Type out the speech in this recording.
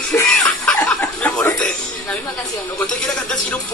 Mi amor, usted. La misma canción. Lo que usted quiera cantar, si no.